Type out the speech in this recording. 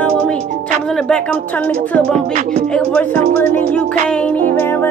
With me. Choppers in the back, I'm turning nigga to a bum B. AK-47 little nigga, you can't even run.